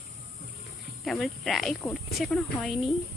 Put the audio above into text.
কেবল try করছে, এখনো হয়নি।